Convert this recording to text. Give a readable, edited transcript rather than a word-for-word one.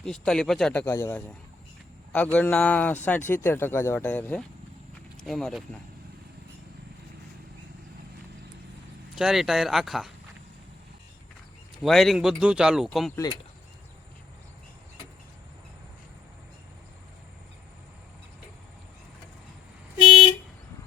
45-50% જેવા છે. આગળના 60-70% જેવા ટાયર છે એમઆરએફના. ચારે ટાયર આખા, વાયરિંગ બધું ચાલુ, કમ્પ્લીટ.